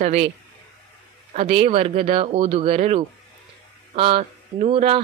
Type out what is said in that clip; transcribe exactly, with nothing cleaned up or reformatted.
ಅದೇ ವರ್ಗದ ಓದುಗರರು ಆ ನೂರ.